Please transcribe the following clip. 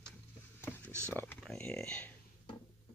This up right here.